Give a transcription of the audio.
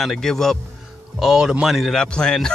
To give up all the money that I plan.